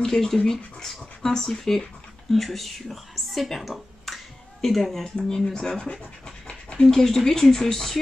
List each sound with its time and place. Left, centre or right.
0.0 s speech: centre
5.3 s speech: centre
6.9 s speech: centre